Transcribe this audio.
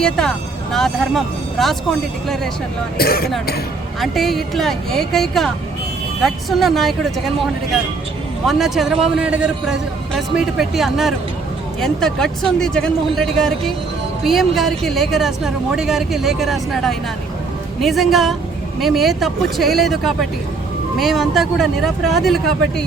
నా ధర్మం, రాసుకోండి డిక్లరేషన్లో అని చెప్పినాడు. అంటే ఇట్లా ఏకైక గట్స్ ఉన్న నాయకుడు జగన్మోహన్ రెడ్డి గారు. మొన్న చంద్రబాబు నాయుడు గారు ప్రెస్ మీట్ పెట్టి అన్నారు, ఎంత గట్స్ ఉంది జగన్మోహన్ రెడ్డి గారికి, పిఎం గారికి లేఖ రాసినారు, మోడీ గారికి లేఖ రాసినాడు ఆయన అని. నిజంగా మేము ఏ తప్పు చేయలేదు కాబట్టి, మేమంతా కూడా నిరపరాధులు కాబట్టి.